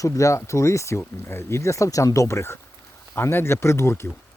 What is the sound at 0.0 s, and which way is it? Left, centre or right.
Speech, left.